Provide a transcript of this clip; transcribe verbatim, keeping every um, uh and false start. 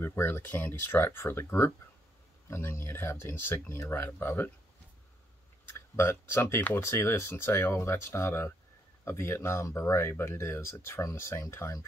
You would wear the candy stripe for the group, and then you'd have the insignia right above it. But some people would see this and say, oh, that's not a, a Vietnam beret, but it is. It's from the same time.